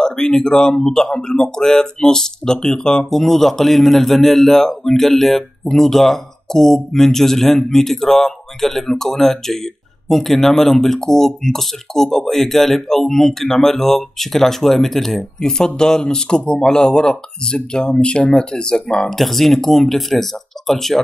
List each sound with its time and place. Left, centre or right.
0.0 s speech: centre
19.0 s speech: centre